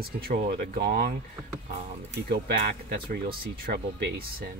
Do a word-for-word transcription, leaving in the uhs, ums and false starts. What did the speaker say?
Control or the gong. Um, if you go back, that's where you'll see treble, bass, and